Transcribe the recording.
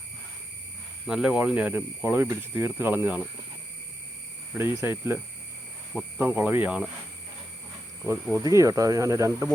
നല്ല കോളനിയായിരുന്നു, കുളവി പിടിച്ച് തീർത്ത് കളഞ്ഞതാണ്. ഇവിടെ ഈ സൈറ്റിൽ മൊത്തം കുളവിയാണ്. ഒതുങ്ങി കേട്ടോ. ഞാൻ 2